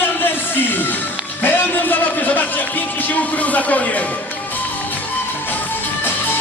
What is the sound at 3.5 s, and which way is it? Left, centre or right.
Speech, left.